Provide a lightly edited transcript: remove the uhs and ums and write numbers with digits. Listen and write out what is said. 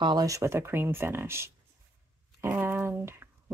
Polish with a cream finish. And